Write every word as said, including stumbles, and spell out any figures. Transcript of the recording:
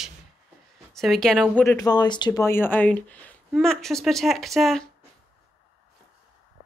So again, I would advise to buy your own mattress protector.